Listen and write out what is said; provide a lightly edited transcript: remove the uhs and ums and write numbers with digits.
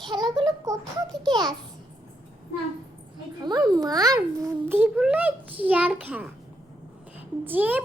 খেলাগুলো কোথা থেকে আসে? আমার মার বুদ্ধিগুলো চেয়ার খেলা। যে।